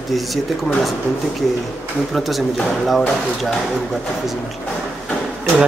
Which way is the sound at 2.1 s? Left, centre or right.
Centre.